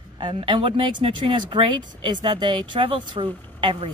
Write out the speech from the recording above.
And what makes neutrinos great is that they travel through everything.